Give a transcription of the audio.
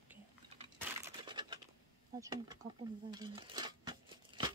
볼게요. 나중에 갖고 놀아야 되니까.